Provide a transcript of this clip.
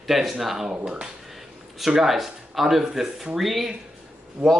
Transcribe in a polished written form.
That is not how it works. So guys, out of the three wall